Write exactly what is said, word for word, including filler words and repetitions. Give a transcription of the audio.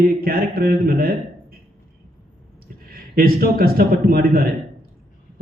Character ಹೇಳಿದ ಮೇಲೆ ಎಷ್ಟೋ ಕಷ್ಟಪಟ್ಟು ಮಾಡಿದ್ದಾರೆ.